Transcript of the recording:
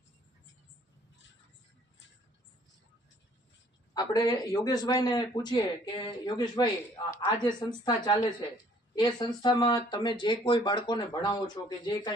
આપણે યોગેશભાઈને પૂછીએ કે યોગેશભાઈ, આ જે સંસ્થા ચાલે છે એ સંસ્થામાં તમે જે કોઈ બાળકોને ભણાવો છો કે જે કાંઈ